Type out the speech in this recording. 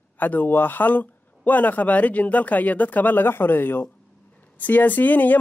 Cadow waa hal, waana khawaarijin dalka iyo dadkaba laga xoreeyo. Siyaasiyiin iyo.